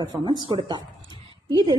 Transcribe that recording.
Performance கொடுத்தார். இதில்.